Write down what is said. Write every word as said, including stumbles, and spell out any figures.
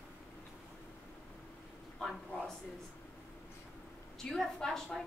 On crosses. Do you have flashlights?